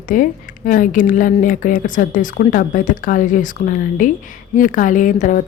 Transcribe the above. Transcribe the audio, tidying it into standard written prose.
అయితే గిన్నెలన్నీ ఎక్కడెక్కడ సర్దేసుకుని టబ్ అయితే ఖాళీ చేసుకున్నానండి. ఇంకా ఖాళీ అయిన తర్వాత.